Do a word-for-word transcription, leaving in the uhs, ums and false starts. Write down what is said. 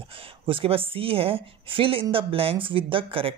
उसके बाद सी है fill in the blanks with the correct।